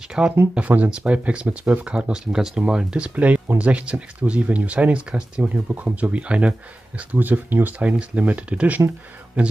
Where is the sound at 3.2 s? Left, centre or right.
Right.